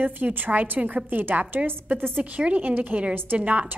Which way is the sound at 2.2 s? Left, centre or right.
Right.